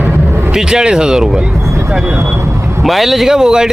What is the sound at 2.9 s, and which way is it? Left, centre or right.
Speech, centre.